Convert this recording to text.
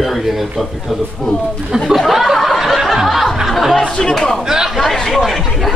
Buried in it, but because of who? Questionable. Not sure.